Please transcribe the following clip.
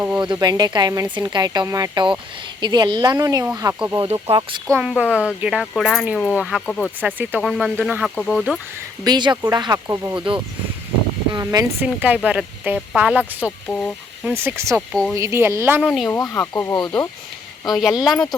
ಬೆಂಡೆಕಾಯಿ, ಮೆಣಸಿನ್ಕಾಯಿ, ಟೊಮ್ಯಾಟೊ ಇದೆಲ್ಲನೂ ನೀವು ಹಾಕೋಬಹುದು. ಕಾಕ್ಸ್ಕೊಂಬ ಗಿಡ ಕೂಡ ನೀವು ಹಾಕೋಬಹುದು. ಸಸಿ ತೊಗೊಂಡು ಬಂದು ಹಾಕೋಬಹುದು, ಬೀಜ ಕೂಡ ಹಾಕೋಬಹುದು. ಮೆಣಸಿನ್ಕಾಯಿ ಬರುತ್ತೆ, ಪಾಲಕ್ ಸೊಪ್ಪು, ಹುಣ್ಸಿಗೆ ಸೊಪ್ಪು, ಇದು ಎಲ್ಲನೂ ನೀವು ಹಾಕೋಬಹುದು. ಎಲ್ಲನೂ.